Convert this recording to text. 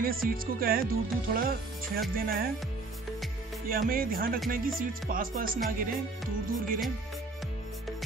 Seeds को क्या है, दूर दूर थोड़ा छिड़क देना है। ये हमें ध्यान रखना है कि सीड्स पास पास ना गिरें, दूर दूर गिरें।